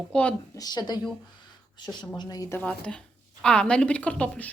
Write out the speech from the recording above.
Молоко ще даю. Що ще можна їй давати? А, вона любить картоплю.